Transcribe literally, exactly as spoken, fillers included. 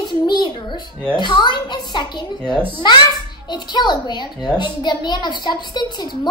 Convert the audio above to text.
Is meters. Yes. Time is seconds. Yes. Mass is kilograms. Yes. And the amount of substance is.